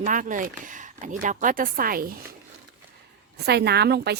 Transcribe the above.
มากเลย อันนี้เราก็จะใส่น้ำลงไป